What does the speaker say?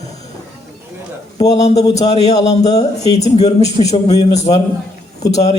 Bu alanda, bu tarihi alanda eğitim görmüş birçok büyüğümüz var. Bu tarihi